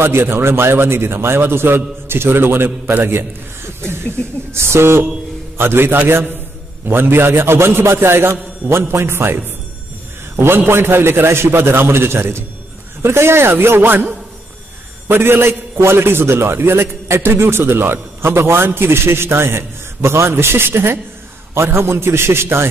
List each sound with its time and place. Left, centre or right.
0.0 s a man's voice: right
15.0 s a man's voice: right